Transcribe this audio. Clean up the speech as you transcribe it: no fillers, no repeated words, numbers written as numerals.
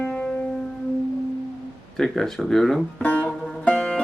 Tekrar çalıyorum.